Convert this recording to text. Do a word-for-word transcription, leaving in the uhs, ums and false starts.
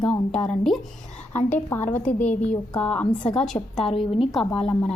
ఉంటారండి. అంటే పార్వతీదేవి యొక్క అంశగా చెప్తారు ఇవిని కబాలమ్మని.